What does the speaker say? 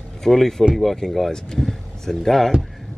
Fully, fully working, guys. So that